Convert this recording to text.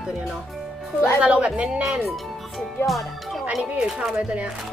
ตัวเนี้ยเนาะ มันจะลงแบบแน่น สุดยอดอ่ะ ๆ อันนี้พี่หมิวชอบไหมตัวเนี้ย